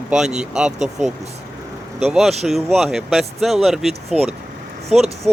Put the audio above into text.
Компанії «Автофокус». До вашої уваги бестселер від Ford. Ford.